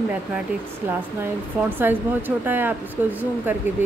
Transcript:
Mathematics class 9। Font size बहुत छोटा है, आप इसको जूम करके देख।